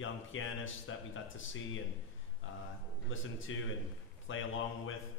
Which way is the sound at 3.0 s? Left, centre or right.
Left.